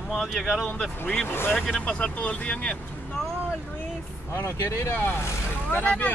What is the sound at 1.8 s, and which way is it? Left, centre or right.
Speech, centre.